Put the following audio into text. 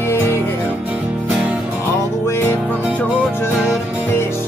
All the way from Georgia to Michigan.